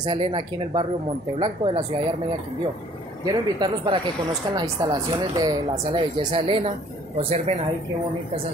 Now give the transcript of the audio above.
Elena aquí en el barrio Monteblanco de la ciudad de Armenia, Quindío. Quiero invitarlos para que conozcan las instalaciones de la sala de belleza Elena. Observen ahí qué bonita esa.